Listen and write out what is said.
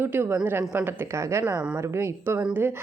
YouTube வந்து run பண்ணுறதுக்காக நான் மறுபடியும் இப்போ வந்து.